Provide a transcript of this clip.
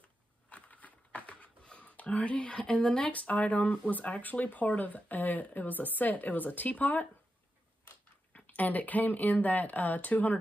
Alrighty, and the next item was actually part of it was a set. It was a teapot, and it came in that 200